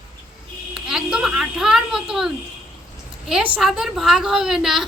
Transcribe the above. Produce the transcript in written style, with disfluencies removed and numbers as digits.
একদম আঠার মতন, এর স্বাদের ভাগ হবে না।